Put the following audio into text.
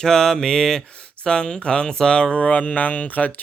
gacchāmi. Saṅghaṃ saraṇaṃ gacchāmi.